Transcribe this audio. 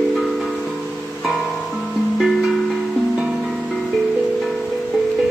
(no speech)